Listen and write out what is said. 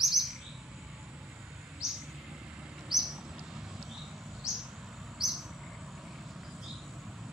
(no speech)